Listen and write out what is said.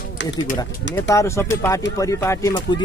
यति कुरा। नेताहरू सबै पार्टी परिपार्टीमा कुदी।